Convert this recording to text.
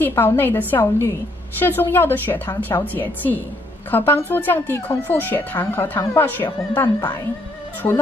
细胞内的效率，是重要的血糖调节剂，可帮助降低空腹血糖和糖化血红蛋白。除了